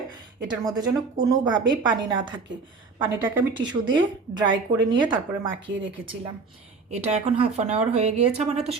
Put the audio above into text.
এটার মধ্যে যেন কোনোভাবেই পানি না থাকে। পানিটাকে আমি টিস্যু দিয়ে ড্রাই করে নিয়ে তারপরে মাখিয়ে রেখেছিলাম। এটা এখন half an hour হয়ে গিয়েছে। আমার হাতে।